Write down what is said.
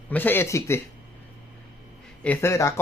ไม่ใช่เอทิกสิ Aether Dragon.